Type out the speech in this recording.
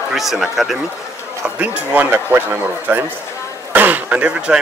Christian Academy. I've been to Rwanda quite a number of times, and every time.